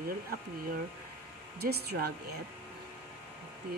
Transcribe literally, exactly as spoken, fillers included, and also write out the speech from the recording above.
Will appear. Just drag it.